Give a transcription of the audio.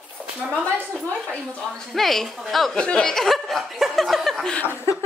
Maar mama is nog nooit bij iemand anders in de Nee. Oh, sorry.